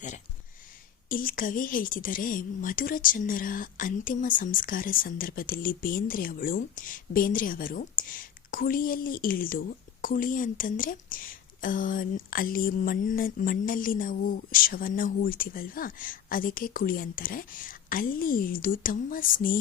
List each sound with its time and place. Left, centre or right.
1.0 s a woman's voice: left